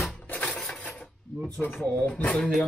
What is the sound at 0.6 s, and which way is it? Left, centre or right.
Coin, left.